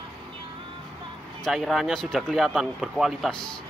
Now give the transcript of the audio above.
Cairannya sudah kelihatan berkualitas.